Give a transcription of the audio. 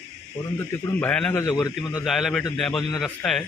परंतु तिकडून भयानकच आहे. वरती मध्ये जायला भेटत, त्या बाजूने रस्ता आहे.